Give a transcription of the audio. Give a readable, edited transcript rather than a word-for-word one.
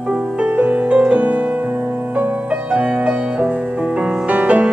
(no speech)